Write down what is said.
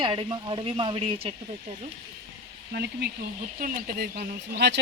అడవి మామిడి చెట్టు పెట్టారు. మనకి మీకు గుర్తుండి ఉంటుంది, మనం సింహాచలం.